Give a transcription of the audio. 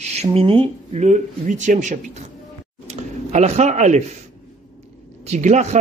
Shmini, le 8e chapitre. Alacha Aleph. Tiglacha.